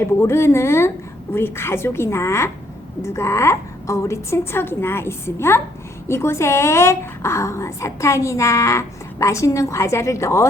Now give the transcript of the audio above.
모르는 우리 가족이나 누가 우리 친척이나 있으면 이곳에 사탕이나 맛있는 과자를 넣어.